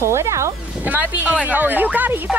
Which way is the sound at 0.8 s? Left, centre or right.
Right.